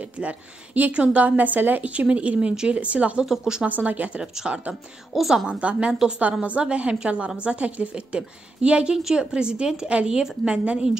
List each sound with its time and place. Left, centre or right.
0.0 s a woman's voice: right
1.9 s a woman's voice: right
3.3 s speech: centre
3.6 s a woman's voice: right
4.2 s speech: centre
5.1 s a woman's voice: centre
5.5 s a woman's voice: right